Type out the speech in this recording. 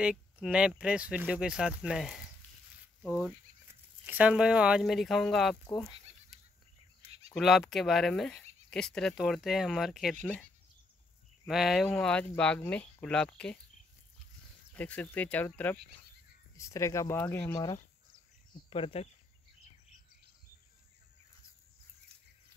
एक नए fresh video के साथ में। और किसान भाइयों, आज मैं दिखाऊंगा आपको गुलाब के बारे में किस तरह तोड़ते हैं हमारे खेत में। मैं आया हूँ आज बाग में गुलाब के। देख सकते हैं चारों तरफ इस तरह का बाग है हमारा ऊपर तक।